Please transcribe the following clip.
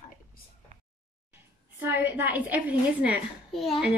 So that is everything, isn't it? Yeah. And